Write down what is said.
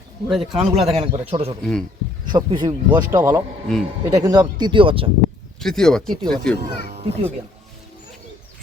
ওরা যে কানগুলা দেখেন একবারে ছোট ছোট, সব কিছু বয়সটাও ভালো। এটা কিন্তু আবার তৃতীয় বাচ্চা। তৃতীয় বাচ্চা। তৃতীয় বাচ্চা, তৃতীয় বিয়ান।